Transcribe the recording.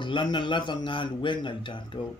Lana lava galuega i tatou.